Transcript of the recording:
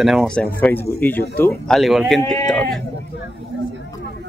Tenemos en Facebook y YouTube, al igual que en TikTok.